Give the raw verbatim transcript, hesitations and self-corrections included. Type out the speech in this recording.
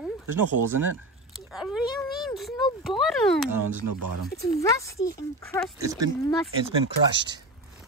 There's no holes in it. What do you mean? There's no bottom. Oh, there's no bottom. It's rusty and crusty It's been and musty. It's been crushed.